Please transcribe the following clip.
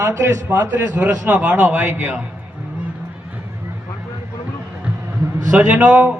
35-35 વર્ષના ભાણો વાઈ ગયા. સજનો.